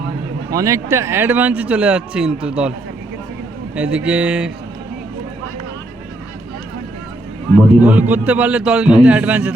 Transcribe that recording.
অনেকটা অ্যাডভান্সে চলে যাচ্ছে কিন্তু দল। এদিকে গোল করতে পারলে দল কিন্তু অ্যাডভান্সে।